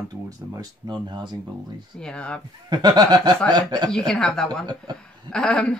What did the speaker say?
Towards the most non-housing buildings. Yeah, I've decided that you can have that one.